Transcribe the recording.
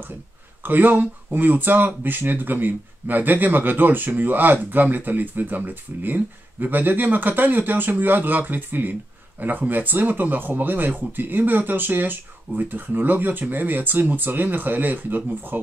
כיום הוא מיוצר בשני דגמים, מהדגם הגדול שמיועד גם לטלית וגם לתפילין, ובדגם הקטן יותר שמיועד רק לתפילין. אנחנו מייצרים אותו מהחומרים האיכותיים ביותר שיש, ובטכנולוגיות שמהם מייצרים מוצרים לחיילי יחידות מובחרות.